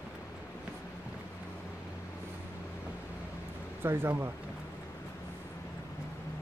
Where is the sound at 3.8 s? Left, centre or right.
Right.